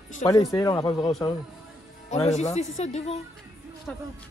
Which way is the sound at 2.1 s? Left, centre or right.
Centre.